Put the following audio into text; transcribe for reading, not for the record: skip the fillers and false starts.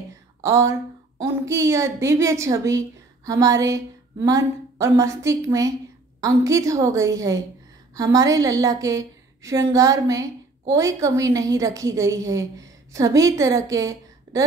और उनकी यह दिव्य छवि हमारे मन और मस्तिष्क में अंकित हो गई है। हमारे लल्ला के श्रृंगार में कोई कमी नहीं रखी गई है। सभी तरह के।